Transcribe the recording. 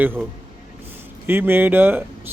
देखो, he made a